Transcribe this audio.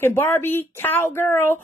Barbie, cowgirl.